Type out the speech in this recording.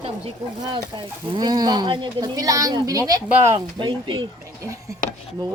Pila ang binignit? Mukbang. 20.